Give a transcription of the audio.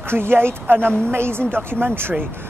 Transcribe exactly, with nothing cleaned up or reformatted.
Create an amazing documentary.